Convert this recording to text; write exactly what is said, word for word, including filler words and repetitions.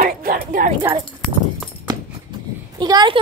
Got it, got it, got it, got it. You gotta come.